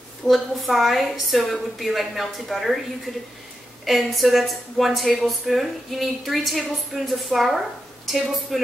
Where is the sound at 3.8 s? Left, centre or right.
Centre.